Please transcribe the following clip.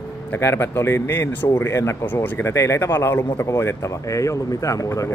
Ja Kärpät oli niin suuri ennakkosuosikki, että teillä ei tavallaan ollut muuta kuin voitettava. Ei ollut mitään muuta kuin.